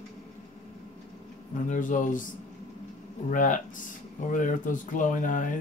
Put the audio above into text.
And there's those rats over there with those glowing eyes.